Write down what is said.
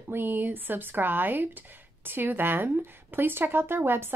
Subscribed to them. Please check out their website.